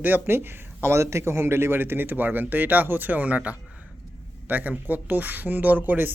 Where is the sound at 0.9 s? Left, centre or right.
Right.